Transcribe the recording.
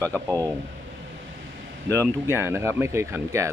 ฝากระโปรง เดิมทุกอย่างนะครับ ไม่เคยขันแกะ